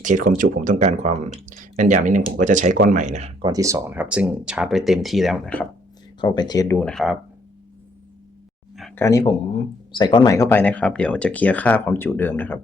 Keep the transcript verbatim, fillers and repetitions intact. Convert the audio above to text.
Test ความจุผมต้องการความแม่นยำนิดนึงผมก็จะใช้ก้อนใหม่นะก้อนที่สองนะครับ ซึ่งชาร์จไปเต็มที่แล้วนะครับ เข้าไป test ดูนะครับ การนี้ผมใส่ก้อนใหม่เข้าไปนะครับ เดี๋ยวจะเคลียร์ค่าความจุเดิมนะครับ